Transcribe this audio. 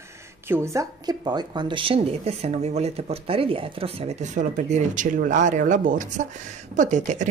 chiusa, che poi quando scendete, se non vi volete portare dietro, se avete solo per dire il cellulare o la borsa, potete